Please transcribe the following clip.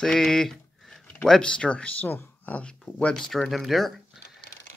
Say Webster. So I'll put Webster in them there.